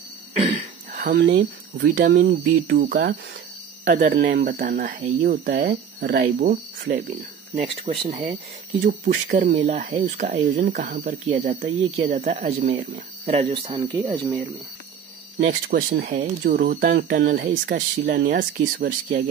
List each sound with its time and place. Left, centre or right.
0.4 s throat clearing: right
1.1 s speech: right; by 14.4 s centre
15.3 s speech: right